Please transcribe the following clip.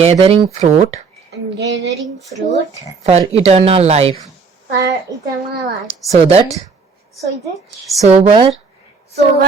Gathering fruit And gathering fruit for eternal life, for eternal life. So that So that sober sober.